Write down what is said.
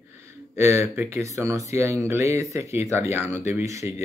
Perché sono sia inglese che italiano, devi scegliere.